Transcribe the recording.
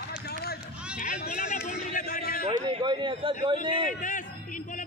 कोई नहीं, कोई नहीं असद, कोई नहीं। 10 3 बॉल।